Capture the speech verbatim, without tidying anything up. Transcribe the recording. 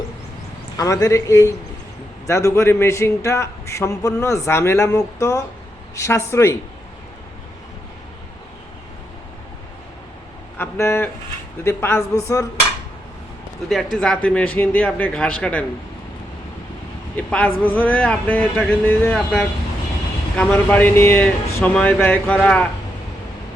আমাদের এই জাদুকরি মেশিনটা সম্পূর্ণ ঝামেলামুক্ত, সাশ্রয়ী। আপনি যদি পাঁচ বছর যদি একটি জাতি মেশিন দিয়ে আপনি ঘাস কাটেন, এই পাঁচ বছরে আপনি এটাকে নিয়ে আপনার কামার বাড়ি নিয়ে সময় ব্যয় করা।